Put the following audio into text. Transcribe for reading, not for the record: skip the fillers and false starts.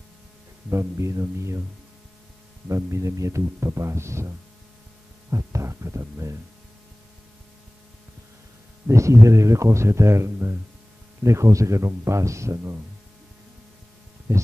Bambino mio, bambina mia, tutto passa, attaccati a me. Desideri le cose eterne, le cose che non passano. E